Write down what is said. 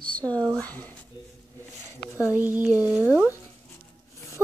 So, for you.